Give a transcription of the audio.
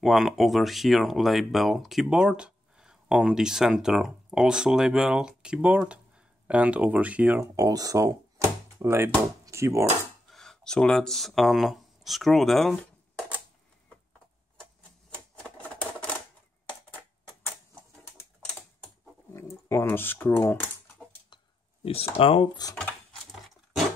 One over here label keyboard, on the center also label keyboard, and over here also label keyboard. So let's unscrew that. One screw is out.